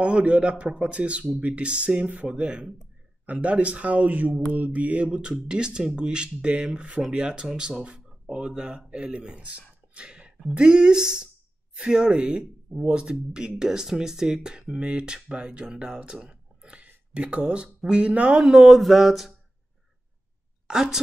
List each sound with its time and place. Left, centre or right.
0.0 s speech: right
9.9 s a sound: right
10.5 s speech: centre
18.8 s mantra: centre
20.6 s a woman's voice: centre